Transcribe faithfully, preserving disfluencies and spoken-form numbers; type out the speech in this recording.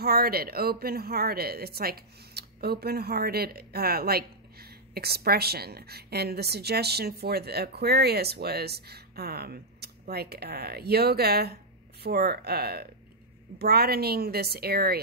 Hearted, open-hearted. It's like open-hearted, uh, like expression. And the suggestion for the Aquarius was um, like uh, yoga for uh, broadening this area.